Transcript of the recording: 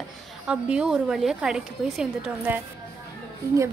அப்படியே ஒரு வழியாக கடைக்கு போய் சேர்ந்துட்டோங்க. இங்கே.